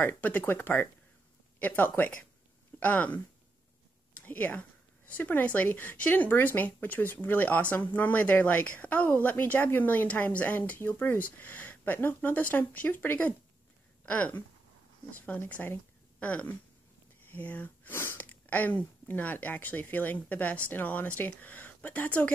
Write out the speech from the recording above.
But the quick part. It felt quick. Yeah. Super nice lady. She didn't bruise me, which was really awesome. Normally they're like, oh, let me jab you a million times and you'll bruise. But no, not this time. She was pretty good. It was fun, exciting. Yeah. I'm not actually feeling the best, in all honesty, but that's okay.